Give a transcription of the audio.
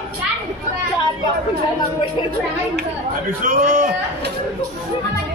Bisu.